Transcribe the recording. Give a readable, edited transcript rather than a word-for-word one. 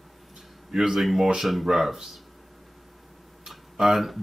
using motion graphs. And